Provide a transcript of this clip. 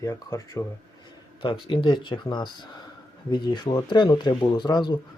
Як харчове. Так, з індичих в нас відійшло 3, ну 3 було зразу.